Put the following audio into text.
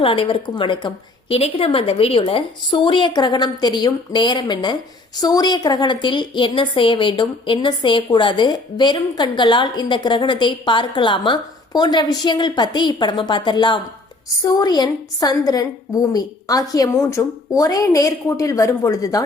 அனைவருக்கும் வணக்கம். இன்னைக்கு நம்ம அந்த வீடியோல சூரிய கிரகணம் தெரியும் நேரம் என்ன, சூரிய கிரகணத்தில் என்ன செய்ய வேண்டும், என்ன செய்யக்கூடாது, வெறும் கண்களால் இந்த கிரகணத்தை பார்க்கலாமா போன்ற விஷயங்கள் பத்தி இப்ப நம்ம பார்த்திடலாம். சூரியன், சந்திரன், பூமி ஆகிய மூன்றும் ஒரே நேர்கோட்டில் வரும் பொழுதுதான்.